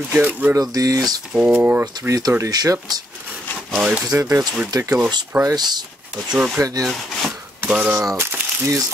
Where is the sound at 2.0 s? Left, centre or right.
Right.